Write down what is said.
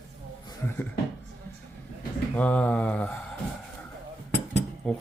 와.